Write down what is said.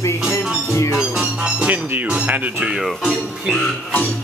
Be hinned you. Hinned you, handed to you.